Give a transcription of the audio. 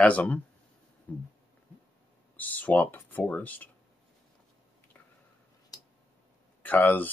Chasm, Swamp Forest.